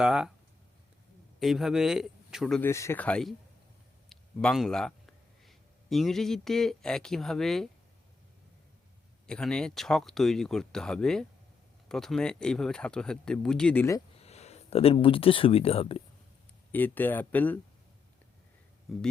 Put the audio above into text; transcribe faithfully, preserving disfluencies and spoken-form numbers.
এইভাবে ছোটদের শেখাই বাংলা। ইংরেজিতে একইভাবে এখানে ছক তৈরি করতে হবে। প্রথমে এইভাবে ছাত্রছাত্রীদের বুঝিয়ে দিলে তাদের বুঝতে সুবিধে হবে। এতে অ্যাপেল।